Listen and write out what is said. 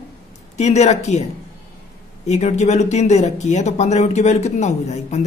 3 दे रखी है, 1 यूनिट की वैल्यू 3 दे रखी है, तो 15 यूनिट की वैल्यू कितना हो जाएगी, 15।